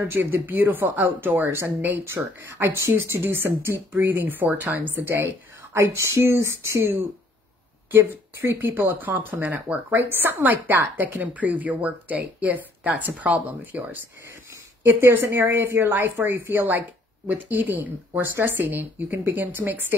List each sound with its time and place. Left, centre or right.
0.0 s speech: right
5.0 s speech: right
8.1 s speech: right